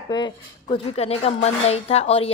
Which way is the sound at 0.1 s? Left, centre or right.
Centre.